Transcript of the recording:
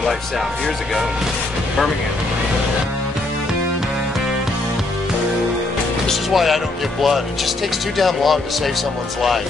LifeSouth years ago in Birmingham. This is why I don't give blood. It just takes too damn long to save someone's life.